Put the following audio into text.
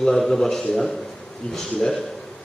Yıllarda başlayan ilişkiler.